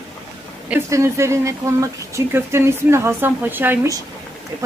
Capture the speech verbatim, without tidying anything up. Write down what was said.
Köftenin üzerine konmak için köftenin ismi de Hasan Paşa'ymış.